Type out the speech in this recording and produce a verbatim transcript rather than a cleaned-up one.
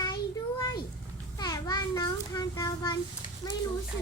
ด้วย แต่ว่าน้องทานตะวันไม่รู้สึก